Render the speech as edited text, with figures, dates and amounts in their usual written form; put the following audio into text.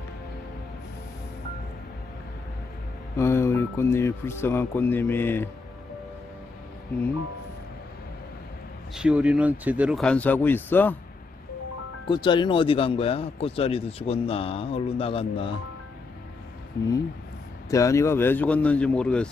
아유, 우리 꽃님이 불쌍한 꽃님이. 응? 시오리는 제대로 간수하고 있어? 꽃자리는 어디 간 거야? 꽃자리도 죽었나? 어디로 나갔나? 응? 대한이가 왜 죽었는지 모르겠어.